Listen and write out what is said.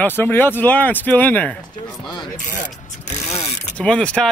Now somebody else's line's still in there. Not mine. Ain't mine. It's the one that's tied.